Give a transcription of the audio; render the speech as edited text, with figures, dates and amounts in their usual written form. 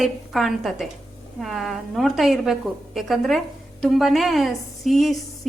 ಕಾಣ್ತತೆ. ನೋಡ್ತಾ ಇರಬೇಕು, ಯಾಕಂದರೆ ತುಂಬಾ ಸಿಹಿ.